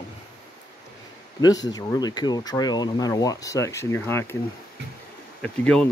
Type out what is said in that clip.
This is a really cool trail, no matter what section you're hiking. If you go in